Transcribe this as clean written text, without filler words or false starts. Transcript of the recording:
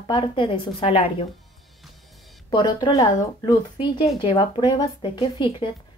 Parte de su salario. Por otro lado, Lütfiye lleva pruebas de que Fikret